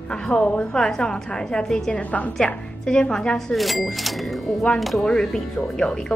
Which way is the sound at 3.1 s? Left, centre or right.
Centre.